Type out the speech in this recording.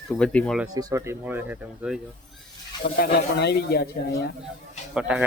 બધી મળે, સિસોટી મળે છે, તમે જોઈજો. ફટાકડા પણ આવી ગયા છે અહીંયા. ફટાકડા.